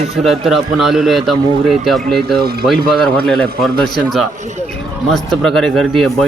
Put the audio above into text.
सुरू आहे. तर आपण आलेलो आहे आता मोगरे येथे. आपल्या इथं बैल बाजार भरलेला आहे प्रदर्शनचा. मस्त प्रकारे गर्दी आहे. बैल.